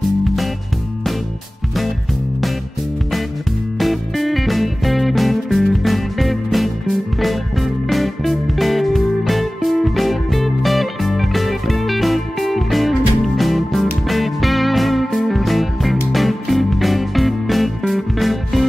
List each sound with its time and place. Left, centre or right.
3.7 s music: centre